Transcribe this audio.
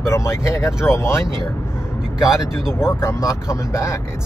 But I'm like, hey, I got to draw a line here. You got to do the work. I'm not coming back.